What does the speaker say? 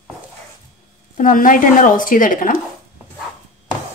അപ്പോൾ നന്നായിട്ട് തന്നെ റോസ്റ്റ് ചെയ്തെടുക്കണം.